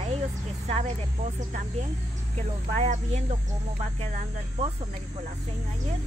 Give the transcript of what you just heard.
Ellos que sabe de pozo también, que los vaya viendo cómo va quedando el pozo, me dijo la señora ayer.